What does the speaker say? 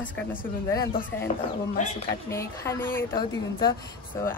मासु काट्न सुरु हुन्छ होइन, दसैँ आयो नि त, अब मासु काट्ने खाने यताउति हुन्छ। सो।